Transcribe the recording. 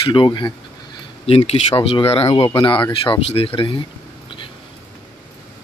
लोग हैं जिनकी शॉप्स वगैरह हैं, वो अपने आके शॉप्स देख रहे हैं।